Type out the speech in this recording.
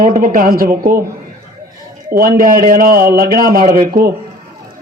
Notebook ಹಂಚಬೇಕು, ಒಂದೆರಡು ಏನೋ ಲಗ್ನ ಮಾಡಬೇಕು.